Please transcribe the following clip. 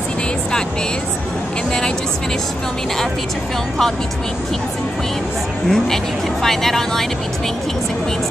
Days.biz. And then I just finished filming a feature film called Between Kings and Queens. And you can find that online at betweenkingsandqueens.